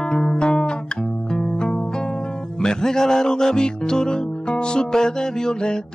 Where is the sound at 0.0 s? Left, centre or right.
Centre.